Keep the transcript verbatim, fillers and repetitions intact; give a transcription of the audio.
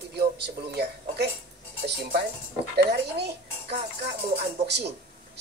Video sebelumnya. Oke, kita simpan. Dan hari ini kakak mau unboxing.